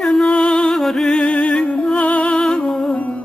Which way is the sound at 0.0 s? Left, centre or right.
Centre.